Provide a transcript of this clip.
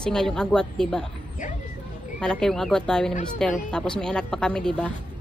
Kasi nga yung agwat, 'di ba? Malaki yung agwat namin ni Mister. Tapos may anak pa kami, 'di ba?